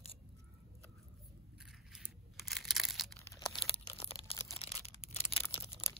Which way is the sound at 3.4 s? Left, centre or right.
Centre.